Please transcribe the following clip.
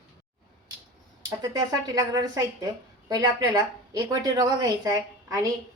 आता त्यासाठी लागणारं साहित्य, पहिले आपल्याला एक वाटी रवा घ्यायचा आहे आणि